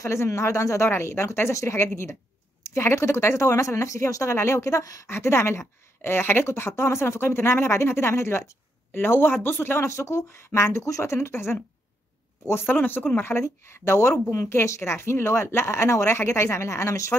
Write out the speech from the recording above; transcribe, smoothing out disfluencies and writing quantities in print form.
لازم النهارده انزل أدور عليه، ده أنا كنت عايزه اشتري حاجات جديدة، في حاجات كده كنت عايزه أطور مثلا نفسي فيها واشتغل عليها وكده، هبتدي اعملها. حاجات كنت حطاها مثلا في قائمة ان أنا اعملها بعدين، هبتدي اعملها دلوقتي. اللي هو هتبصوا تلاقوا نفسكم ما عندكوش وقت ان انتوا تحزنوا. وصلوا نفسكم للمرحلة دي، دوروا بمنكاش كده، عارفين اللي هو لا أنا ورايا حاجات عايزه اعملها، أنا مش فاضية.